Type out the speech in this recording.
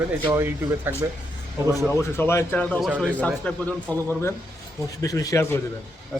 এটাও ইউটিউবে থাকবে। অবশ্যই অবশ্যই সবাই চ্যানেলটা অবশ্যই সাবস্ক্রাইব করে দেবেন, ফলো করবেন এবং বেশি বেশি শেয়ার করে দেবেন।